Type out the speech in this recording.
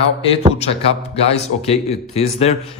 Now it will check up, guys. Okay, it is there.